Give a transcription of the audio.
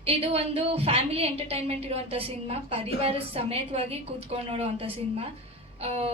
ಇದು ಒಂದು family entertainment ಇರುವಂಥ ಸಿನಿಮಾ, ಪರಿವಾರ ಸಮೇತವಾಗಿ ಕೂತ್ಕೊಂಡು ನೋಡುವಂಥ ಸಿನಿಮಾ.